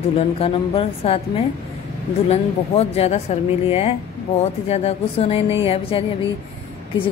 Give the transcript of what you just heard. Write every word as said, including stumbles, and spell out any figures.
दुल्हन का नंबर साथ में। दुल्हन बहुत ज़्यादा शर्मीली है, बहुत ही ज़्यादा, कुछ सुना ही नहीं है बेचारी अभी किसी।